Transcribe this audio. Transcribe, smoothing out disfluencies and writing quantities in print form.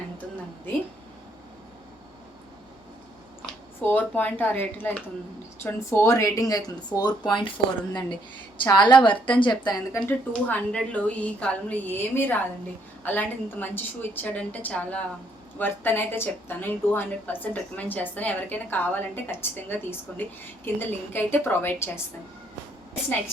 ఎంత ఉందన్నది 4.6 రేటింగ్ అవుతుందండి. చూడండి, 4 రేటింగ్ అవుతుంది, 4.4 ఉందండి. చాలా వర్త్ అని చెప్తాను, ఎందుకంటే 200లో ఈ కాలంలో ఏమీ రాదండి. అలాంటి ఇంత మంచి షూ ఇచ్చాడంటే చాలా వర్త్ అని అయితే చెప్తాను. నేను 200% రికమెండ్ చేస్తాను. ఎవరికైనా కావాలంటే ఖచ్చితంగా తీసుకోండి. కింద లింక్ అయితే ప్రొవైడ్ చేస్తాను. నెక్స్ట్.